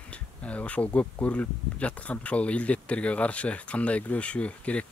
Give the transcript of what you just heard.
Ошол көп көрүлүп жаткан ошол илдеттерге каршы кандай күрөшүү керек.